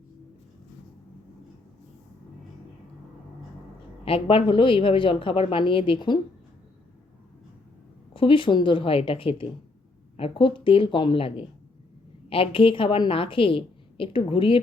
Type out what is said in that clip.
একবার হলেও এইভাবে জলখাবার বানিয়ে দেখুন, খুবই সুন্দর হয় এটা খেতে, আর খুব তেল কম লাগে। একঘেয়ে খাবার না খেয়ে একটু ঘুরিয়ে।